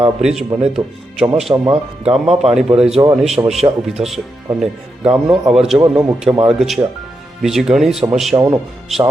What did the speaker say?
આ બ્રિજ બને તો ચોમાસામાં ગામમાં પાણી ભરાઈ જવાની સમસ્યા ઊભી થશે અને ગામનો અવરજવરનો મુખ્ય માર્ગ છે આ. બીજી ઘણી સમસ્યાઓનો.